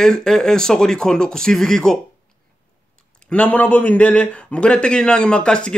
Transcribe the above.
E nsoko dikondo, kusiviki ko. Na mona vo mindele, mu kwenda teki ninanga makasi.